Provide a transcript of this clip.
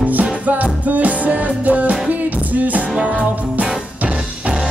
5% a bit too small.